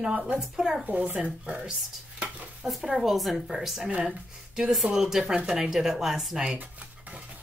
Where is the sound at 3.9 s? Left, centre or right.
Right.